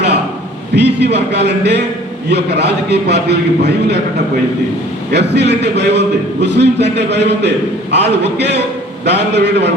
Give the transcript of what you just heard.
BC వర్గాలంటే ఈ యొక్క రాజకీయ పార్టీలకి భయం లేకుండా పోయింది. ఎస్సీలు అంటే భయం ఉంది, ముస్లిమ్స్ అంటే భయం ఉంది. వాళ్ళు ఒకే దారిలో వెళ్ళి వాళ్ళు.